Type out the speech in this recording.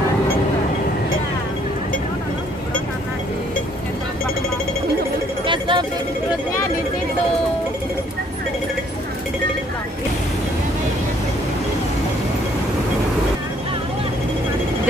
Castle Fruitnya di situ.